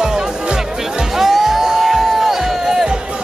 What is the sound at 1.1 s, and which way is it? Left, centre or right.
Music, centre.